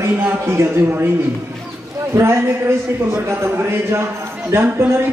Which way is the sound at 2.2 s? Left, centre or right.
Right.